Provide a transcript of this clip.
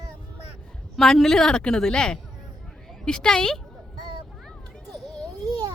മണ്ണിൽ നടക്കണത് അല്ലേ? ഇഷ്ടായി?